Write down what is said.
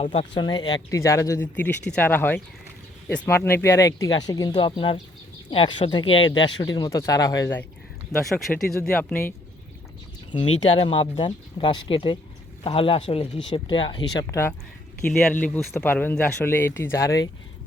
পাকচনে একটি জারে যদি 30টি চারা হয়, স্মার্ট নেপিয়ারে একটি গাছে কিন্তু আপনার 100 থেকে 150টির মতো চারা হয়ে যায়। দর্শক, সেটি যদি আপনি মিটারে মাপ দেন গাছ কেটে, তাহলে আসলে হিসাবটা ক্লিয়ারলি বুঝতে পারবেন যে আসলে এটি জারে।